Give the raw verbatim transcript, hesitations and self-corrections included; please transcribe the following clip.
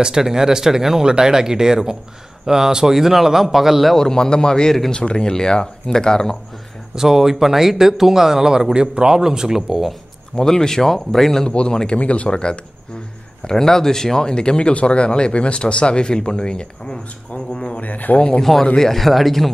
Rest எடுங்க rest எடுங்கன்னு உங்களை tired ஆக்கிட்டே இருக்கும். ஸோ இதனால தான் பகலில் ஒரு மந்தமாகவே இருக்குன்னு சொல்கிறீங்க இல்லையா, இந்த காரணம். ஸோ இப்போ நைட்டு தூங்காதனால வரக்கூடிய ப்ராப்ளம்ஸுக்குள்ளே போவோம். முதல் விஷயம், பிரெயின்லேருந்து போதுமான கெமிக்கல் சுரக்காது. ரெண்டாவது விஷயம், இந்த கெமிக்கல் சுரக்காதனால எப்பயுமே ஸ்ட்ரெஸ்ஸாகவே ஃபீல் பண்ணுவீங்க. கோவம் கோவம் வருது, யாரையாவது அடிக்கணும்.